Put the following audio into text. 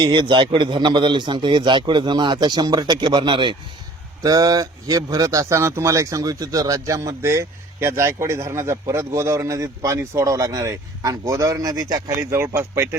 हे जायकवाडी धरणाबद्दल सांगतो. हे जायकवाडी धरण आता 100% भरणार आहे. तर हे भरत असताना तुम्हाला एक सांगू इच्छितो, राज्यामध्ये या जायकवाडी धरणाचा परत गोदावरी नदीत पाणी सोडावं लागणार आहे आणि गोदावरी नदीच्या खाली जवळपास पैठण.